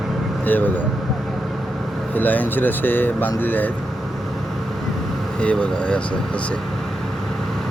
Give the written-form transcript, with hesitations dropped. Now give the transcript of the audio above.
हे बघा, हे लाईनशीर असे बांधलेले आहेत. हे बघा, हे असं असे.